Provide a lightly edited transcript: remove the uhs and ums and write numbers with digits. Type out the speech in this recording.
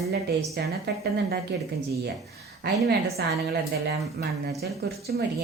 നല്ല ടേസ്റ്റാണ്, പെട്ടെന്ന് ഉണ്ടാക്കിയെടുക്കുകയും ചെയ്യുക. അതിന് വേണ്ട സാധനങ്ങൾ എന്തെല്ലാമാണെന്ന് വെച്ചാൽ കുറച്ച് മുരിങ്ങ.